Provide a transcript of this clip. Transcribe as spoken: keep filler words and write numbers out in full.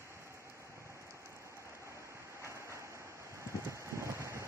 (no speech)